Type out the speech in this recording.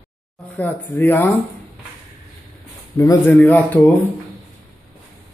אחרי הצביעה, באמת זה נראה טוב.